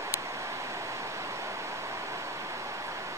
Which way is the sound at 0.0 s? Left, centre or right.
Right.